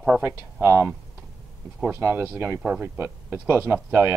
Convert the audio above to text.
Perfect. Of course, none of this is going to be perfect, but it's close enough to tell you.